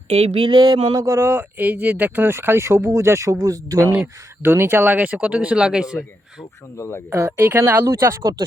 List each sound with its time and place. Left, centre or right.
0.3 s a sound: right
1.0 s speech: right
4.0 s speech: right; by 6.0 s centre
6.7 s speech: left
7.1 s speech: right
7.9 s speech: right